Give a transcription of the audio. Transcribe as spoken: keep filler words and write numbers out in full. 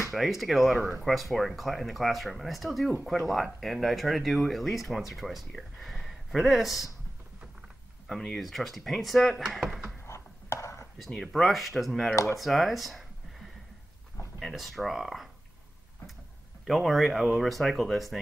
But I used to get a lot of requests for in, cla- in the classroom, and I still do quite a lot, and I try to do at least once or twice a year. For this, I'm gonna use a trusty paint set. Just need a brush, doesn't matter what size, and a straw. Don't worry, I will recycle this thing.